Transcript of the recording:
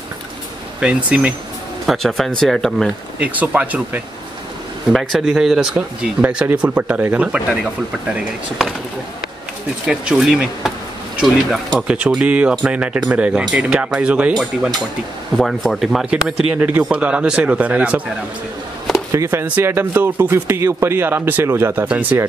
Fancy में। अच्छा, fancy item में 105 रुपये। बैक साइड दिखाइए जरा इसका। जी। बैक साइड ये फुल पट्टा रहेगा ना? फुल पट्टा रहेगा, फुल पट्टा रहेगा, 105 रुपये। इसके चोली में, चोली ब्रा। ओके, चोली अपना यूनाइटेड में रहेगा। क्या प्राइस होगा ये? 140। 140। मार्केट में 300 के ऊपर तो आराम से सेल होता है ना ये सब? आराम से। क्योंकि फैंसी आइटम तो 250 के ऊपर ही आराम से सेल हो जाता है फैंसी।